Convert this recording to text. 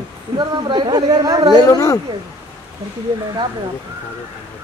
इधर ma'am right में देखिए मैम, ले लो ना। यहाँ पे।